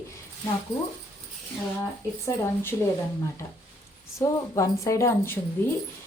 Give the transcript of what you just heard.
నాకు ఇటు సైడ్ అంచు లేదనమాట. So one side అంచు ఉంది.